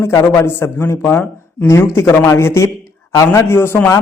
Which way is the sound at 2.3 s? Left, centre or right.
Left.